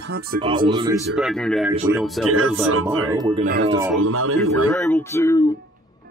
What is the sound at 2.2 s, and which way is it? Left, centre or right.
Speech, right.